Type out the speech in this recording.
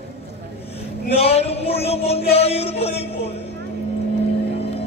நானும் முள்ளும் ஒன்றாயிருப்பதைப் போல.